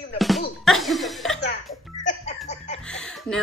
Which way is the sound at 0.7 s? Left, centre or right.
Centre.